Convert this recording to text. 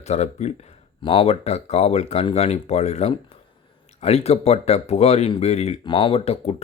தரப்பில் மாவட்ட காவல் கண்காணிப்பாளரிடம் அளிக்கப்பட்ட புகாரின் பேரில் மாவட்ட குற்ற.